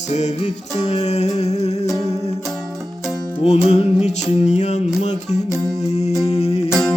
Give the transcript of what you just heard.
Sevip de onun için yanmak imiş.